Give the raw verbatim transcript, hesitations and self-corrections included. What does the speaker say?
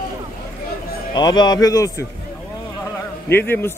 Abi afiyet olsun. Neydi Mustafa?